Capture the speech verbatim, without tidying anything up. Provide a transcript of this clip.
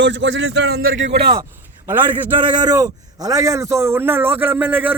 రోజు క్వశ్చన్ ఇస్తున్నాను అందరికీ కూడా. మల్లాడి కృష్ణారావు గారు, అలాగే సో- ఉన్న లోకల్ ఎమ్మెల్యే గారు.